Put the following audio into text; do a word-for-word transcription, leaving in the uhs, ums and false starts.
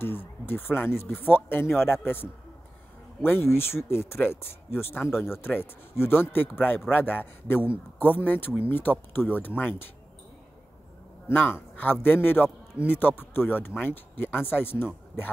The, the Fulanis before any other person. When you issue a threat, you stand on your threat. You don't take bribe. Rather, the government will meet up to your demand. Now, have they made up meet up to your demand? The answer is no. They have.